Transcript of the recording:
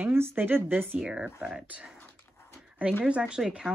They did this year, but I think there's actually a